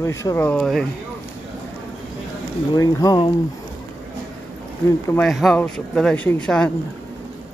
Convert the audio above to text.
Suroy. Going home. Going to my house of the rising sun.